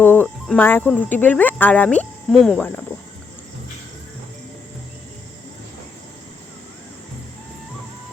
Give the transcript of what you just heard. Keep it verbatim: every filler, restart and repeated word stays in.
তো মা এখন রুটি বেলবে আর আমি মোমো বানাবো।